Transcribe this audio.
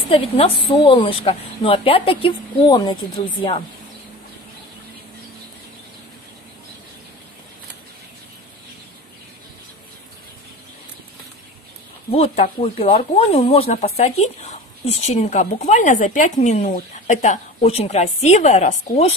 Выставить на солнышко, но опять-таки в комнате, друзья. Вот такую пеларгонию можно посадить из черенка буквально за 5 минут. Это очень красивая, роскошная.